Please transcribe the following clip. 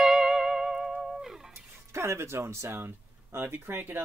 It's kind of its own sound. If you crank it up